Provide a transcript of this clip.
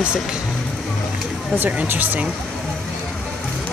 Music. Those are interesting.